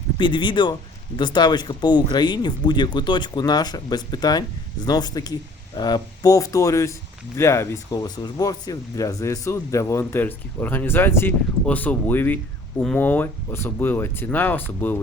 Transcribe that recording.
Під відео. Доставочка по Україні в будь-яку точку наша, без питань. Знову ж таки, повторюсь, для військовослужбовців, для ЗСУ, для волонтерських організацій особливі умови, особлива ціна, особливий.